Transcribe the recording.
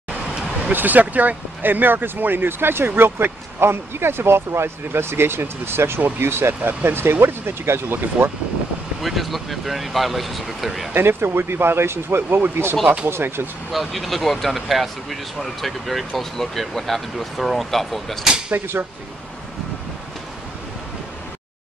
Mr. Secretary, America's Morning News. Can I tell you real quick, you guys have authorized an investigation into the sexual abuse at Penn State. What is it that you guys are looking for? We're just looking if there are any violations of the Clery Act. And if there would be violations, what would be some possible sanctions? Well, you can look at what we've done in the past. We just want to take a very close look at what happened, do a thorough and thoughtful investigation. Thank you, sir.